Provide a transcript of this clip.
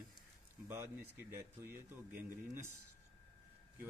बाद में इसकी डेथ हुई है तो गैंग्रीनस की।